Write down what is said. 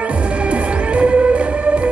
(no speech)